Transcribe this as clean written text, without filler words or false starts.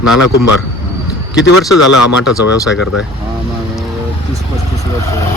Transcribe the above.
नाना कुंभार. किती वर्ष झालं हा माठाचा व्यवसाय करताय? हा, मग 30-35 वर्ष.